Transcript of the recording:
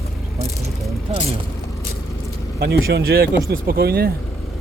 Państwo szukają tanio. Pani usiądzie jakoś tu spokojnie?